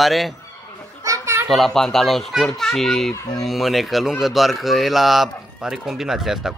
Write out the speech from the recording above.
Are tot la pantalon scurt și mânecă lungă, doar că el are combinația asta.